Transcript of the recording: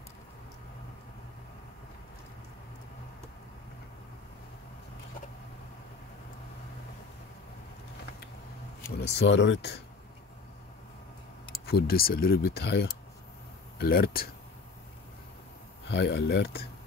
Gonna solder it. Put this a little bit higher. Alert. High alert.